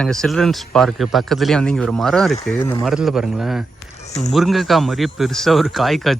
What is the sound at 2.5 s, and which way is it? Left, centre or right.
Speech, left.